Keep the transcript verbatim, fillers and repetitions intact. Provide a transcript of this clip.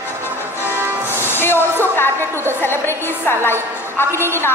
They also cater to the celebrities like Akkineni.